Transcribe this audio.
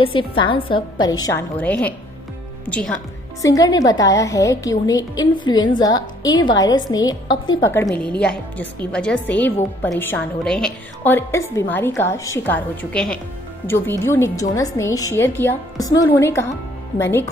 से फैंस अब परेशान हो रहे हैं। जी हाँ, सिंगर ने बताया है कि उन्हें इन्फ्लुएंजा ए वायरस ने अपनी पकड़ में ले लिया है, जिसकी वजह से वो परेशान हो रहे हैं और इस बीमारी का शिकार हो चुके हैं। जो वीडियो निक जोनस ने शेयर किया उसमें उन्होंने कहा, मैंने